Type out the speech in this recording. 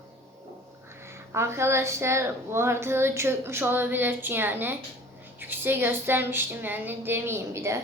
Arkadaşlar, bu haritada çökmüş olabilir yani. Çünkü size göstermiştim yani, demeyeyim bir de.